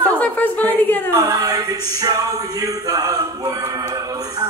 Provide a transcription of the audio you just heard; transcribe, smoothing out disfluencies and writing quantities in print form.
That was our first Vine together. I could show you the world.